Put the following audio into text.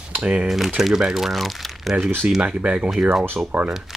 And let me turn your bag around. And as you can see, Nike bag on here also, partner.